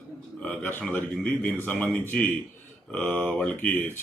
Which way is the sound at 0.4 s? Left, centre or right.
Centre.